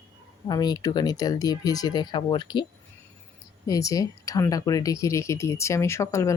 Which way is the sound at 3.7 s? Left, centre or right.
Centre.